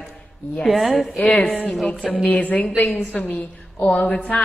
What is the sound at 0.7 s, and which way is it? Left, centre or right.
Speech, centre.